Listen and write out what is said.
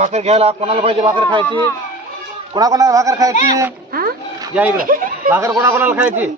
भाकर घ्यायला कोणाला पाहिजे भाकर खायची? कोणाकोणाला भाकर खायची? या इकडं. भाकर कोणाकोणाला खायची?